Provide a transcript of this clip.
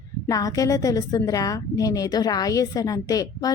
నాకెలా తెలుస్తుందిరా, నేనేదో రాయేశానంతే.